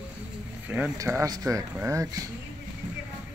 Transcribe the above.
Fantastic, Max.